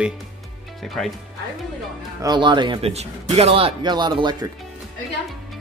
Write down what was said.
Say probably. I really don't know. A lot of ampage. You got a lot. You got a lot of electric. Okay.